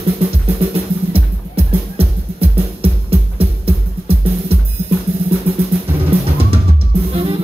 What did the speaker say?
(no speech)